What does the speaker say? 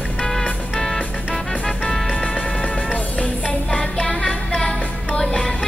Một ngày xanh ta ca hát vang, hô là.